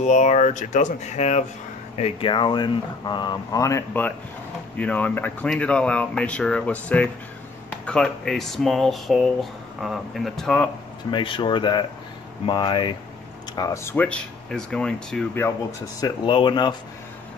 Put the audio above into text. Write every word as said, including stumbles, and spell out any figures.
Large. It doesn't have a gallon um, on it, but you know, I cleaned it all out, made sure it was safe, cut a small hole um, in the top to make sure that my uh, switch is going to be able to sit low enough.